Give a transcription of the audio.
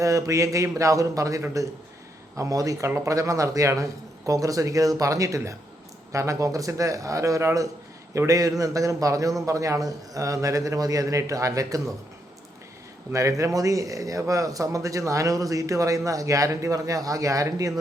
പ്രിയങ്കയും രാഹുലും പറഞ്ഞിട്ടുണ്ട്, ആ മോദി കള്ളപ്രചരണം നടത്തിയാണ്, കോൺഗ്രസ് ഒരിക്കലും അത് പറഞ്ഞിട്ടില്ല. കാരണം കോൺഗ്രസിൻ്റെ ആരോ ഒരാൾ എവിടെയോ ഇരുന്ന് എന്തെങ്കിലും പറഞ്ഞു എന്നും പറഞ്ഞാണ് നരേന്ദ്രമോദി അതിനായിട്ട് അലക്കുന്നത്. നരേന്ദ്രമോദി ഇപ്പോൾ സംബന്ധിച്ച് 400 സീറ്റ് പറയുന്ന ഗ്യാരണ്ടി പറഞ്ഞ ആ ഗ്യാരണ്ടി എന്ന്.